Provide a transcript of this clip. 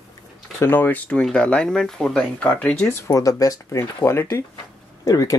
So now it's doing the alignment for the ink cartridges for the best print quality. Here we can